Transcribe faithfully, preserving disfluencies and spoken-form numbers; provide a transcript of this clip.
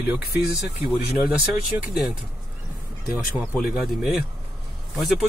Eu que fiz esse aqui, o original ele dá certinho aqui dentro. Tem acho que uma polegada e meia. Mas depois